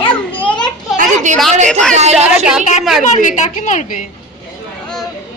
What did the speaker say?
মেরে ফেলে। আচ্ছা, দেবদার একটা কাকে মারবে? ডায়লগ। কাকে মারবে? কাকে মারবে?